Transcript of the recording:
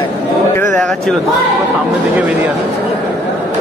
এটা দেখাচ্ছিল, সামনের দিকে বেরিয়ে আসছে।